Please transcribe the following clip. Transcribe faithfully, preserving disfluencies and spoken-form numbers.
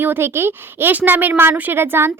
থেকেই এস নামের মানুষেরা জানতে।